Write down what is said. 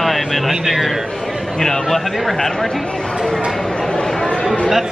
And I figured, you know, well, have you ever had a martini? That's